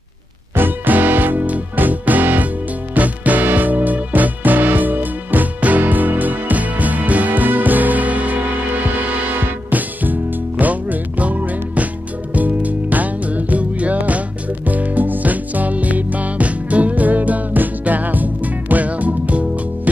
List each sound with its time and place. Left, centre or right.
0.6 s music: right